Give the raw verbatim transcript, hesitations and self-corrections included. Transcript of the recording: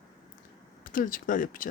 Pıtırcıklar yapacağız.